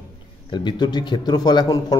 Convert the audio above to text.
তাহলে বৃত্তটির ক্ষেত্রফল এখন।